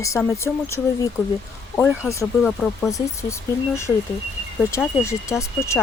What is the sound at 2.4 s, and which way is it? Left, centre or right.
Speech, centre.